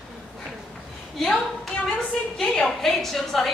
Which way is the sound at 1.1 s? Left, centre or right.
Centre.